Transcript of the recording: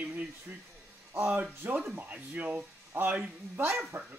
Streak. Joe DiMaggio, you might have heard.